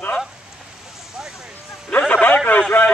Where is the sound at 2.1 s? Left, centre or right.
Left.